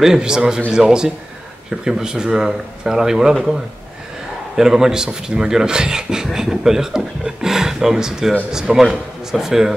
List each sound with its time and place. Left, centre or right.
0.0 s speech: centre
4.6 s speech: centre